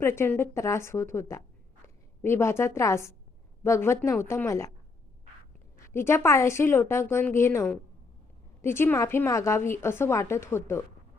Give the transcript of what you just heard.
प्रचंड त्रास होत होता. विभाचा त्रास बघवत नव्हता मला. तिच्या पायाशी लोटांगण घेणं, तिची माफी मागावी असं वाटत होतं.